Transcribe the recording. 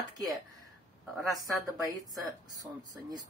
Рассада боится солнца. Не.